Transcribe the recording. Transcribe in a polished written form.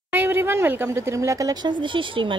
Hi everyone, welcome to Tirumala Collections. This is Srimal.